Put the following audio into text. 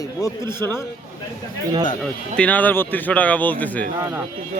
3200 না? 3000 3200 টাকা বলতেছে।